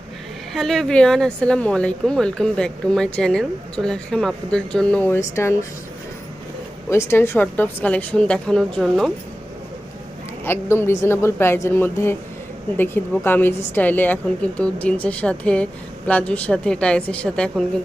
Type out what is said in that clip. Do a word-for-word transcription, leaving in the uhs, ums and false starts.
Hello everyone, আসসালামু আলাইকুম, welcome back to my channel. চলে আসলাম আপুদের জন্য western western short tops collection দেখানোর জন্য। একদম রিজনেবল প্রাইজের মধ্যে দেখিয়ে দেবো কামিজ স্টাইলে। এখন কিন্তু জিন্সের সাথে, প্লাজোর সাথে, টাইসের সাথে এখন কিন্তু।